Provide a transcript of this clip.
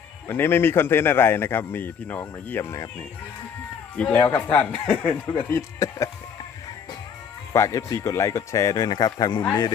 วันนี้ไม่มีคอนเทนต์อะไรนะครับ มีพี่น้องมาเยี่ยมนะครับนี่ อีกแล้วครับท่าน ทุกอาทิตย์ ฝาก FC กดไลค์กดแชร์ด้วยนะครับ ทางมุมนี้